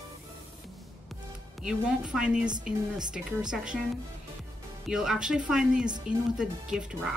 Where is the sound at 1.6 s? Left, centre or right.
Centre.